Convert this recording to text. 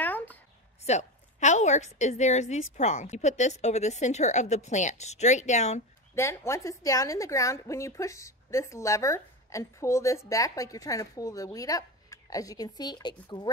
So how it works is there's these prongs. You put this over the center of the plant, straight down. Then once it's down in the ground, when you push this lever and pull this back like you're trying to pull the weed up, as you can see, it